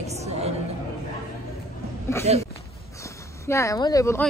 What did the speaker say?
Yani voleybol.